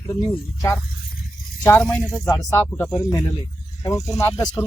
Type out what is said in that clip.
इकडे नेऊन 4-4 महिन्याचं झाड 6 फुटापर्यंत नेलेलं आहे. त्यामुळे पूर्ण अभ्यास करून.